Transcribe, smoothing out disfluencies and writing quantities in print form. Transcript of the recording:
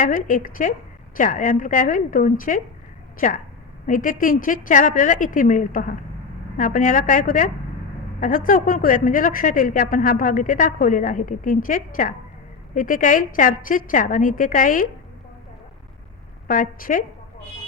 होईल? 1/4. यानंतर काय होईल? 2/4. मग इथे 3/4 आपल्याला इथे मिळेल. पहा, आपण याला काय करूयात, असं चौकोन करूयात, म्हणजे लक्षात येईल की आपण हा भाग इथे दाखवलेला आहे. ते 3/4, इथे काय येईल? 4/4 आणि इथे काय येईल? 5.